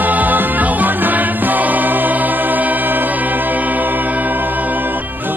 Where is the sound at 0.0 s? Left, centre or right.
Right.